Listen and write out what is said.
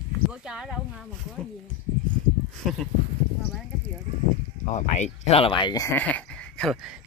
Cô cho ở đâu ngon mà có gì nè. Qua bán cấp dừa đi. Thôi bậy, cái đó là bậy.